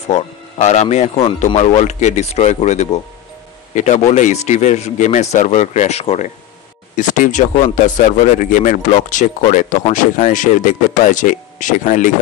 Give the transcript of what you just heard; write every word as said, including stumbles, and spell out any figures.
For, আর আমি এখন তোমার ওয়ার্ল্ডকে ডিস্ট্রয় করে দেব। এটা বলেই স্টিভের গেমের সার্ভার ক্র্যাশ করে। স্টিভ যখন তার সার্ভারের গেমের ব্লগ চেক করে, তখন সেখানে সে দেখতে পায় যে সেখানে লেখা।